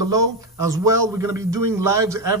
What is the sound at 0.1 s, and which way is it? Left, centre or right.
A man's voice, centre.